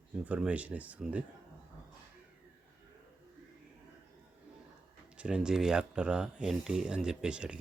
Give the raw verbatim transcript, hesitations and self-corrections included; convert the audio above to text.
Information ఇస్తుంది. చిరంజీవి యాక్టరా ఏంటి అని చెప్పేసి అడిగారు.